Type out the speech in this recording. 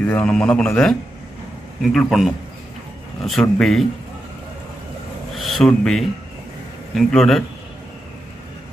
இது நம்ம என்ன பண்ணுது, இன்க்ளூட் பண்ணணும். Should be included.